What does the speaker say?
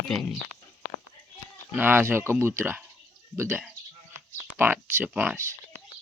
ભાઈની. આ છે કબૂતરા બધા, પાંચ છે પાંચ.